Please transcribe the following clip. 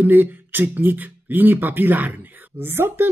Czytnik linii papilarnych. Zatem